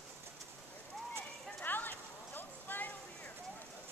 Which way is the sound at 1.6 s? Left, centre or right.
Left.